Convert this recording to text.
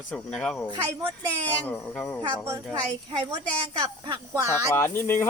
สุขนะครับผม ไข่มดแดง ครับผมครับผม ครับ ขอบคุณครับ ไข่มดแดงกับผักหวาน ผักหวานนิดนึง